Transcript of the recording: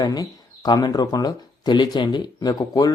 Comment రూపంలో తెలియచేయండి. మీకు కోళ్ళు.